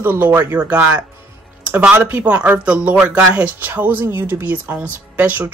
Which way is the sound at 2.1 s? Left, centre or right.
Right.